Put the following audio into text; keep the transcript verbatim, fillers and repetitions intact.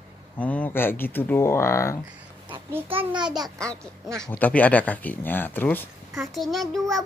Oh, kayak gitu doang. Tapi kan ada kakinya. Oh, tapi ada kakinya. Terus? Kakinya dua.